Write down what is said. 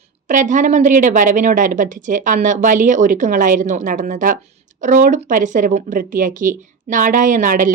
പ്രധാനമന്ത്രിയുടെ വരവിനോടനുബന്ധിച്ച് അന്ന് വലിയ ഒരുക്കങ്ങളായിരുന്നു നടന്നത്. റോഡും പരിസരവും വൃത്തിയാക്കി. നാടായ നാടെല്ലാം.